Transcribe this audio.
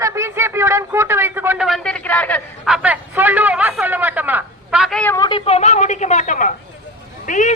பிஜேபியுடன் கூட்டு வைத்துக் கொண்டு வந்திருக்கிறார்கள். அப்ப சொல்லுவோமா சொல்ல மாட்டோமா? பகையை முடிப்போமா முடிக்க மாட்டோமா?